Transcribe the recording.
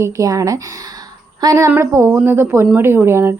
ഒക്കെയാണ്. അങ്ങനെ നമ്മൾ പോകുന്നത് പൊന്മുടി കൂടിയാണ്.